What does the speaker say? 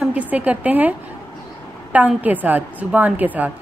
हम किससे करते हैं? टंग के साथ, जुबान के साथ।